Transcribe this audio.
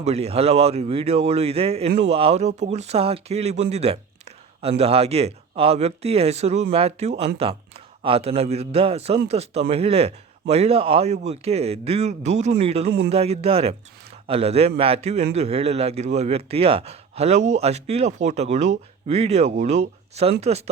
ಬಳಿ ಹಲವಾರು ವಿಡಿಯೋಗಳು ಇದೆ ಎನ್ನುವ ಆರೋಪಗಳು ಸಹ ಕೇಳಿ ಬಂದಿದೆ. ಅಂದಹಾಗೆ ಆ ವ್ಯಕ್ತಿಯ ಹೆಸರು ಮ್ಯಾಥ್ಯೂ ಅಂತ. ಆತನ ವಿರುದ್ಧ ಸಂತ್ರಸ್ತ ಮಹಿಳೆ ಮಹಿಳಾ ಆಯೋಗಕ್ಕೆ ದೂರು ನೀಡಲು ಮುಂದಾಗಿದ್ದಾರೆ. ಅಲ್ಲದೆ ಮ್ಯಾಥ್ಯೂ ಎಂದು ಹೇಳಲಾಗಿರುವ ವ್ಯಕ್ತಿಯ ಹಲವು ಅಶ್ಲೀಲ ಫೋಟೋಗಳು, ವಿಡಿಯೋಗಳು ಸಂತ್ರಸ್ತ.